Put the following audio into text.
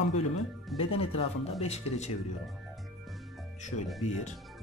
Bölümü beden etrafında 5 kere çeviriyorum. Şöyle 1,